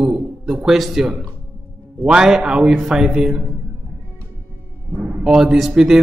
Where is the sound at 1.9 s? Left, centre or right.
Centre.